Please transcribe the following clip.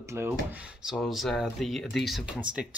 Glue so the adhesive can stick.